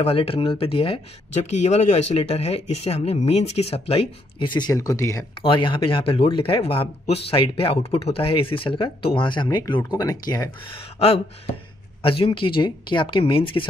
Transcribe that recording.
वाले टर्मिनल पे दिया है, जबकि ये वाला जो आइसोलेटर है इससे हमने मेंस की सप्लाई ACCL को दी है। और यहाँ पे जहाँ पे लोड लिखा है वहाँ उस साइड पे आउटपुट होता है ACCL का, तो वहाँ से हमने एक लोड को कनेक्ट किया है। अब अज्यूम कीजिए कि आपके मेंस की